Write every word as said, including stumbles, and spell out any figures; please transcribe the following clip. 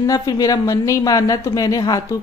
ना फिर मेरा मन नहीं माना तो मैंने हाथों।